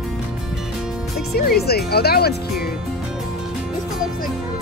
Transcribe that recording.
Like seriously. Oh, that one's cute. This one looks like.